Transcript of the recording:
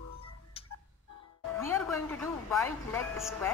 We are going to do wide leg squat.